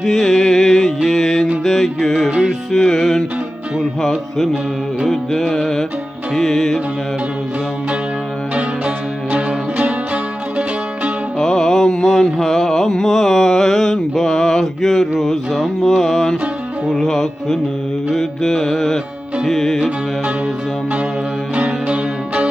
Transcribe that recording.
Geldiğinde görürsün, kul hakkını ödetirler o zaman. Aman ha aman, bak gör o zaman, kul hakkını ödetirler o zaman.